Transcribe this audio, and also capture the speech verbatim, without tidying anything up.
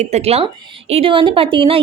சேர்த்துக்கலாம். இது வந்து பார்த்திங்கன்னா.